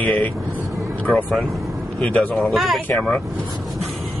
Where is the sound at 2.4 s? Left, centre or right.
Centre.